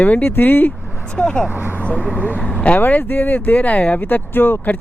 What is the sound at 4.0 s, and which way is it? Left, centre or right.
Speech, left.